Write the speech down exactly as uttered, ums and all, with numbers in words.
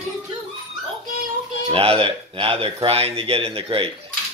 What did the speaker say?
You too. Okay, okay. Now they're now they're crying to get in the crate.